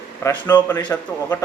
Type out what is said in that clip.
ప్రశ్నోపనిషత్తు 1.